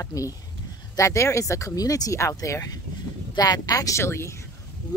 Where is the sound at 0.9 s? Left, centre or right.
Left.